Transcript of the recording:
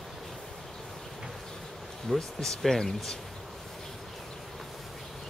Mercedes-Benz.